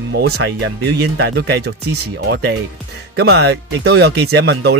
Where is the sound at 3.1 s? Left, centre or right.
Right.